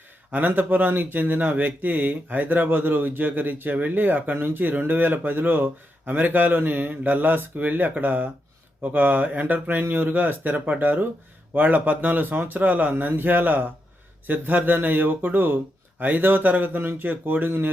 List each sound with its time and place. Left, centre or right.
0.3 s speech: right